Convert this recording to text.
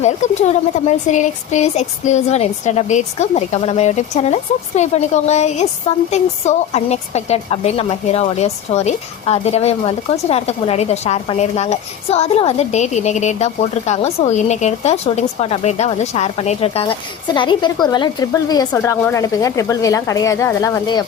Welcome to நம்ம Tamil serial express. Exclusive and instant அப்டேட்ஸ்க்கு மறக்காம நம்ம யூடியூப் சேனலை சப்ஸ்கிரைப் பண்ணிக்கோங்க. Yes, something so unexpected அப்படின்னு நம்ம ஹீரோவுடைய ஸ்டோரி திரவியம் வந்து கொஞ்ச நேரத்துக்கு முன்னாடி இதை ஷேர் பண்ணியிருந்தாங்க. ஸோ அதில் வந்து டேட் இன்னைக்கு டேட் தான் போட்டிருக்காங்க. ஸோ இன்னைக்கு எடுத்த shooting spot update தான் வந்து ஷேர் பண்ணிட்டு இருக்காங்க. ஸோ நிறைய பேருக்கு ஒரு வேளை ட்ரிபிள் வியை சொல்கிறாங்களோன்னு நினைப்பீங்க. ட்ரிபிள் விலாம் கிடையாது. அதெல்லாம் வந்து.